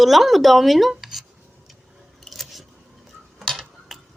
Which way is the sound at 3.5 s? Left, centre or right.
Centre.